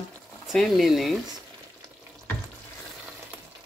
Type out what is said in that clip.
10 minutes.